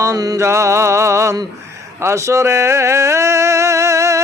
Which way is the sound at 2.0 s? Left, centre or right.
Right.